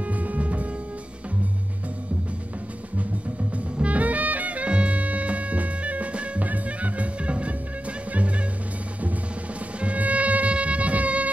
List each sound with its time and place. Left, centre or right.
0.0 s music: right
3.7 s music: right
9.8 s music: right